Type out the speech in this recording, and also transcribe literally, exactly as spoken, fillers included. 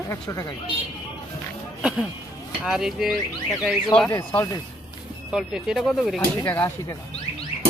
একশো টাকায়। আর এই যে টাকা এগুলো? সল্টেজ, সল্টেজ। সল্টেজ, এটা কত করে? আশি টাকা, আশি টাকা।